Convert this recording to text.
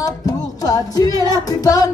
Pour toi, tu es la plus bonne.